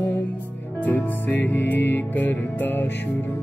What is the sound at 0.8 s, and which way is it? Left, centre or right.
Music, left.